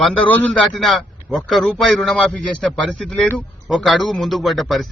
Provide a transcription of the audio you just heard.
100 రోజులు దాటినా ఒక్క రూపాయి రుణమాఫీ చేసిన పరిస్థితి లేదు, ఒక అడుగు ముందుకు పడ్డ పరిస్థితి.